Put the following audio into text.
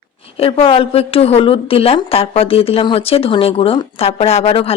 এরপর অল্প একটু হলুদ দিলাম, তারপর দিয়ে দিলাম হচ্ছে ধনে গুঁড়ো। তারপরে আবারও ভালো